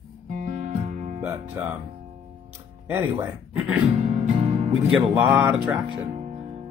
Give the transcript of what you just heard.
But anyway, we can get a lot of traction.